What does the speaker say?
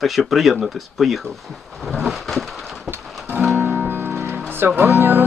Так що приєднуйтесь, поїхали. Сьогодні.